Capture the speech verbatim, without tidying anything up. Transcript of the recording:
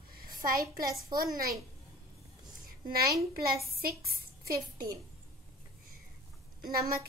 Five plus four nine, nine plus six fifteen. ನಮ್ಮ.